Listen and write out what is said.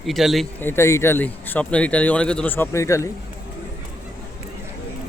Italy, এটা Italy, স্বপ্নের Italy, অনেকের জন্য স্বপ্নের ইটালি।